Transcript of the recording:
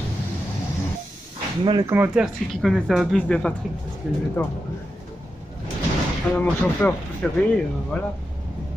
Dites-moi dans les commentaires ceux qui connaissent la bus de Patrick, parce que j'adore. Voilà mon chauffeur préféré, voilà.